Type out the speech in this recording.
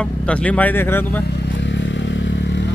तस्लीम भाई देख रहे हैं तुम्हें।